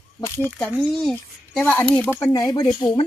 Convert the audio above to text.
บักพริกก็มี แต่ว่าอันนี้บ่ปานใดบ่ได้ปลูกมัน